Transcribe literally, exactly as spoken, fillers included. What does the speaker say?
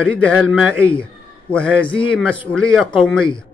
المائية، وهذه مسؤولية قومية.